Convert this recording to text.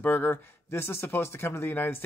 Burger. This is supposed to come to the United States.